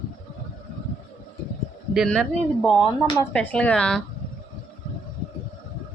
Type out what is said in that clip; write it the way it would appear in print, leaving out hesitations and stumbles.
Dinner ఇది బాగుందమ్మా స్పెషల్గా.